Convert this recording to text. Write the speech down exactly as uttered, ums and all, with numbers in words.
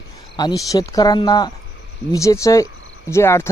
आणि शेतकऱ्यांना विजेचे जे अडथळे.